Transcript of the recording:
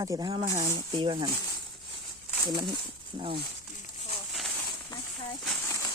ที่ทางมาหาปีว่าหัน ที่มันเน่า มาใช่